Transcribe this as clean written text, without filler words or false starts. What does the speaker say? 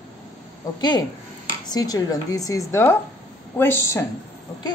Okay. See children, this is the question. Okay.